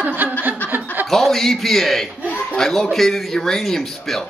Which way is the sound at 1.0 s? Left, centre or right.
Centre.